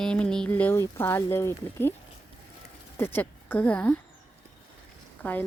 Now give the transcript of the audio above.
ఏమి నీళ్ళు లేవు, ఈ పాలు లేవు వీటికి. చక్కగా కాయలు.